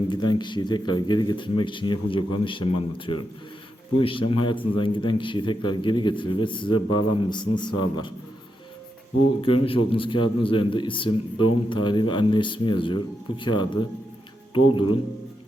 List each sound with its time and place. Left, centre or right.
0.1 s a man's voice: centre
9.6 s a man's voice: left